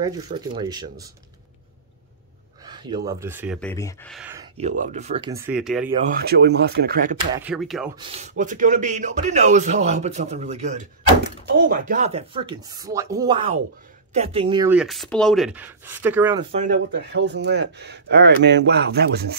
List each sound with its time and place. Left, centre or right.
0.0 s speech: centre
2.6 s a sound: centre
3.1 s speech: centre
3.5 s speech: centre
4.1 s speech: centre
4.6 s speech: right; by 5.9 s centre
5.9 s speech: right
7.3 s speech: centre
7.9 s speech: centre
16.5 s speech: right